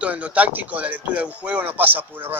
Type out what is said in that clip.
En lo táctico, la lectura de un juego no pasa por un error.